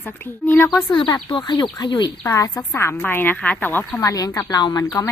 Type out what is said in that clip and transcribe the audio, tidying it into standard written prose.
สักทีนี้เราก็ซื้อแบบตัวขยุกขยุยมาสัก3ใบนะคะ แต่ว่าพอมาเลี้ยงกับเรามันก็ไม่